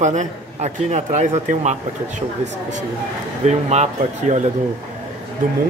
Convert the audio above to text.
Né? Aqui, né, atrás, ó, tem um mapa aqui, deixa eu ver se consigo ver um mapa aqui, olha, do mundo.